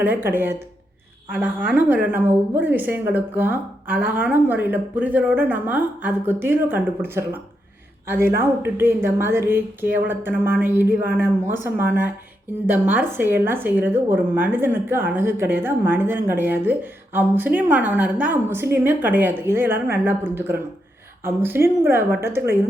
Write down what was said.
கிடையாது. அழகான முறையில் நம்ம ஒவ்வொரு விஷயங்களுக்கும் அழகான முறையில் புரிதலோடு நம்ம அதுக்கு தீர்வு கண்டுபிடிச்சிடலாம். அதையெல்லாம் விட்டுட்டு இந்த மாதிரி கேவலத்தனமான, இழிவான, மோசமான இந்த மாதிரி செயல்லாம் செய்கிறது ஒரு மனிதனுக்கு அழகு கிடையாது. அவன் மனிதனும் கிடையாது. அவன் முஸ்லீமானவனாக இருந்தால் அவன் முஸ்லீமே கிடையாது. இதை எல்லோரும் நல்லா புரிஞ்சுக்கிறணும். அவன் முஸ்லீம்ங்கிற வட்டத்துக்குள்ளே.